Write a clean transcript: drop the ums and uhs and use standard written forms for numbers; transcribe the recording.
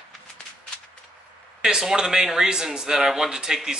Okay, so one of the main reasons that I wanted to take these